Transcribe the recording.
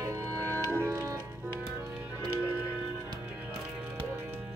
Chance of rain 40%. For Sunday, partly cloudy in the morning.